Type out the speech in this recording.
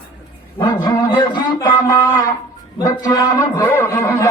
ہن جیوندے جی تاں ماں بچیاں نوں بھوگ۔